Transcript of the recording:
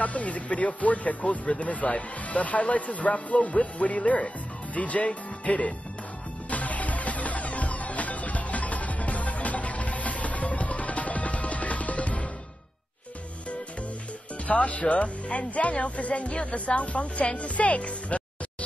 Out the music video for Kekko's Rhythm is Life that highlights his rap flow with witty lyrics. DJ, hit it. Tasha and Daniel present you the song from 10 to 6.